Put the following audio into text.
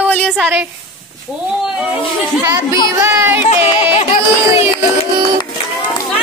बोलिए सारे। Happy birthday to you.